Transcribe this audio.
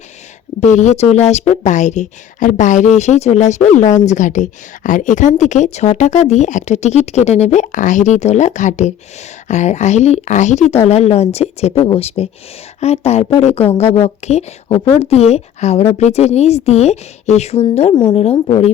বেরিয়ে চলে আসবে বাইরে। আর বাইরে এসেই চলে আসবে লঞ্চ ঘাটে। আর এখান থেকে 6 টাকা দিয়ে একটা টিকিট কেটে নেবে আহিরিটোলা ঘাটের। আর আহিরিতলার লঞ্চে চেপে বসবে। আর তারপরে গঙ্গা বক্ষে ওপর দিয়ে হাওড়া ব্রিজের নিচ দিয়ে এই সুন্দর মনোরম।